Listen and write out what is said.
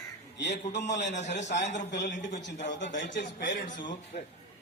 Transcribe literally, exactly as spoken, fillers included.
ఏ కుటుంబంలో అయినా సరే సాయంత్రం పిల్లలు ఇంటికి వచ్చిన తర్వాత దయచేసి పేరెంట్స్.